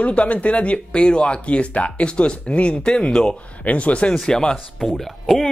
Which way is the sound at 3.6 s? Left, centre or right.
Left.